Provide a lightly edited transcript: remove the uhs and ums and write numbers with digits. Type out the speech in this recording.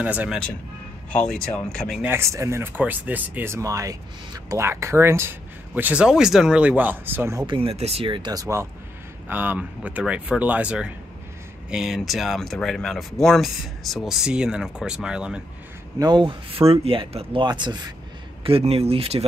And as I mentioned, Hollytone coming next. And then of course, this is my black currant, which has always done really well. So I'm hoping that this year it does well with the right fertilizer and the right amount of warmth. So we'll see. And then of course, Meyer lemon. No fruit yet, but lots of good new leaf development.